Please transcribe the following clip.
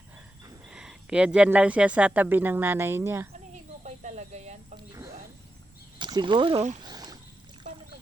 Kaya dyan lang siya sa tabi ng nanay niya. Ano, hinukay talaga yan? Pangliguan? Siguro. Paano?